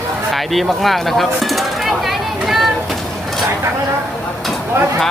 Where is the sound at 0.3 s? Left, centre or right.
Centre.